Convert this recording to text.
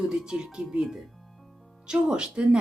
Тільки біди. Чого ж ти не?